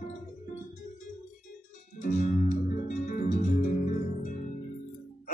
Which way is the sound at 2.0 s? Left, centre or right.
Left.